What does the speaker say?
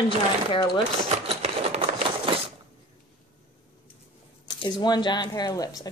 Giant pair of lips is one giant pair of lips.